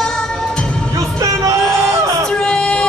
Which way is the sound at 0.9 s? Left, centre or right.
Right.